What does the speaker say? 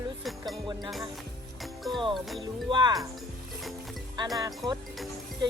รู้สึกกังวลนะคะ ก็ไม่รู้ว่า อนาคต จะ